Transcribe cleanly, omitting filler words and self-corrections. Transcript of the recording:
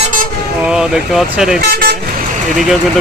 ও দেখতে পাচ্ছেন এদিকেও কিন্তু।